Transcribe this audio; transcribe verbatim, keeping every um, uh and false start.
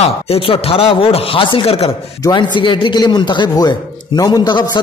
एक सौ अठारह वोट हासिल कर कर ज्वाइंट सेक्रेटरी के लिए मुंतखब हुए। नौ मुंतखब।